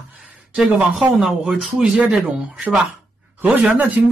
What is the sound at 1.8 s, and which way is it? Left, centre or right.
Speech, centre.